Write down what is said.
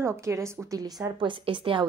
Lo quieres utilizar pues este audio.